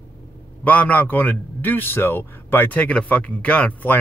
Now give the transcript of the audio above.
But I'm not going to do so by taking a fucking gun, flying